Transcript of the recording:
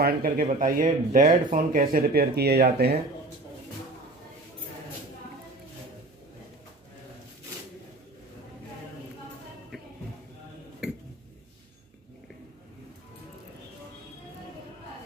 Comment करके बताइए dead phone कैसे रिपेयर किए जाते हैं।